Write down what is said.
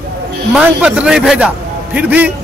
मांग पत्र नहीं भेजा, फिर भी।